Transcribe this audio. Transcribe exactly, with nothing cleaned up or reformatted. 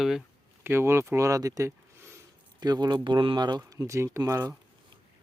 কেউ বলে ফ্লোরা দিতে, কেউ বলে বোরন মারো, জিঙ্ক মারো।